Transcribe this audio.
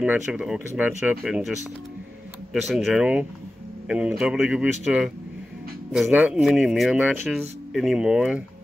Matchup, the Orcust matchup, and just in general. And in the Double Eagle Booster, there's not many mirror matches anymore.